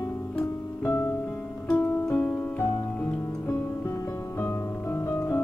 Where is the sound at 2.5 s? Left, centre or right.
Left.